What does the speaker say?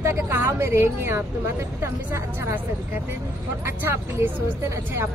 के कहा में रहेंगे आप तो माता पिता हमेशा अच्छा रास्ता दिखाते हैं और अच्छा आपके लिए सोचते हैं, अच्छा।